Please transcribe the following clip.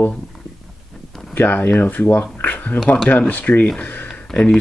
guy. You know, if you walk down the street and you